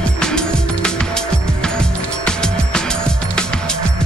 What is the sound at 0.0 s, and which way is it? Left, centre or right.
Music, centre.